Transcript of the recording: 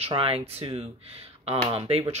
Trying to